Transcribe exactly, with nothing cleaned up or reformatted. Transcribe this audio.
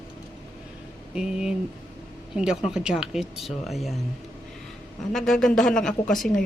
Eh, hindi ako naka-jacket. So, ayan. Ah, nagagandahan lang ako kasi ngayon.